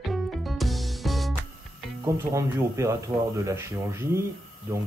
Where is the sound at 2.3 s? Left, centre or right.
Centre.